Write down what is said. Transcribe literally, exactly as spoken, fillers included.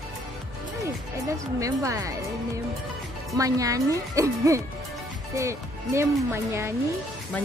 Hey, I don't remember the name. Manyani. The name Manyani.